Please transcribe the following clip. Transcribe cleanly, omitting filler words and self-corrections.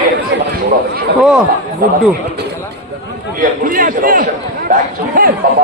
ও Guddu.